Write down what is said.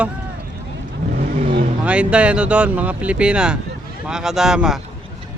Mga Inday, ano doon, mga Pilipina, mga kadama.